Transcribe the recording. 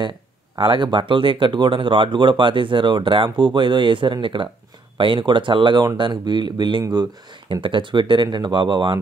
అలాగే బట్టలు తీగ కట్టుకోవడానికి రాడ్లు కూడా పాతేశారు. డ్రాంప్ ఏదో వేసారండి ఇక్కడ. పైన కూడా చల్లగా ఉండడానికి బిల్డింగు. ఇంత ఖర్చు పెట్టారేంటండి బాబా. వాన.